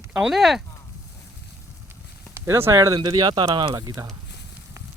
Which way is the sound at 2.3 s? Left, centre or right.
Right.